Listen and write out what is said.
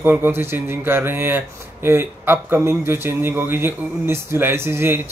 कौन कौन सी चेंजिंग कर रहे हैं। अपकमिंग जो चेंजिंग होगी ये 19 जुलाई से ये।